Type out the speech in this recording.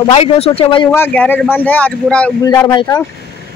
तो भाई जो सोचे वही हुआ, गैरेज बंद है आज पूरा गुलजार भाई का।